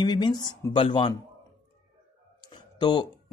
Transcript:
Means बलवान। तो।